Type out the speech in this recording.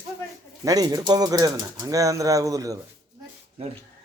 ನಡಿ, ಹಿಡ್ಕೋಬೇಕ್ರಿ ಅದನ್ನು. ಹಂಗೆ ಅಂದ್ರೆ ಆಗೋದಿಲ್ಲ ರೀ ಅದು. ನಡಿ.